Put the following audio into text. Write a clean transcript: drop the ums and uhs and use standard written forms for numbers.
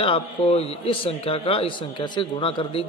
आपको इस संख्या का इस संख्या से गुणा कर दी।